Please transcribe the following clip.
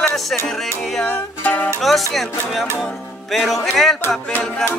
Se reía. Lo siento, mi amor, pero el papel cambió.